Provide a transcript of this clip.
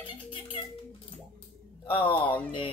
Oh, nee.